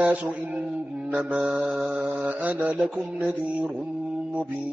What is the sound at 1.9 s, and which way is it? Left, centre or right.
Mantra, right.